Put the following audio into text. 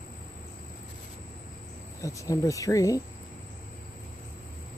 That's number 3.